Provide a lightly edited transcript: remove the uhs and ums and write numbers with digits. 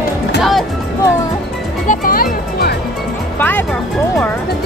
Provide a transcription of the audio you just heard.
That was 4. Is that 5 or 4? 5 or 4?